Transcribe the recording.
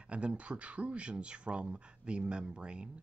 And then protrusions from the membrane.